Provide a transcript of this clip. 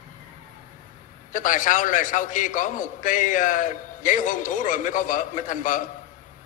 Chứ tại sao là sau khi có một cái giấy hôn thú rồi mới có vợ, mới thành vợ?